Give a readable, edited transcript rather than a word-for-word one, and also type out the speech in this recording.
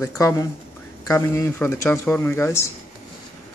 The common coming in from the transformer, guys.